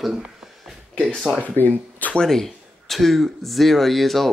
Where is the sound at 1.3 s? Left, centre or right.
Left.